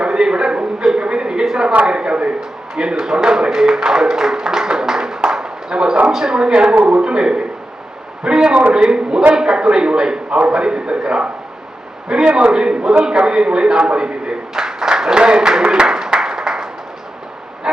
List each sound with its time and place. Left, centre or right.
0.0 s a sound: right
1.5 s speech: right
1.8 s a man's voice: right
2.7 s speech: right
5.3 s a sound: right
6.1 s a man's voice: centre
12.4 s speech: right
15.8 s applause: right